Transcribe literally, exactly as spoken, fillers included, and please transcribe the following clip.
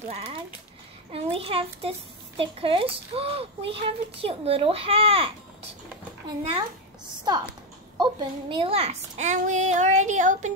Bag. And we have the stickers. We have a cute little hat. And now, stop. Open may last. And we already opened.